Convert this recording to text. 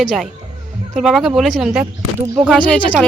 যায়। তোর বাবাকে বলেছিলাম দেখ দুব্বো ঘাস হয়েছে।